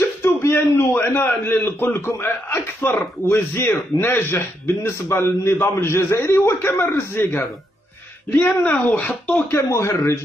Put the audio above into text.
شفتوا بانه أنا نقول لكم أكثر وزير ناجح بالنسبة للنظام الجزائري هو كمال رزيق هذا، لأنه حطوه كمهرج.